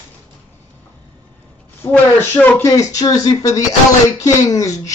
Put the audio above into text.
Flair Showcase jersey for the LA Kings,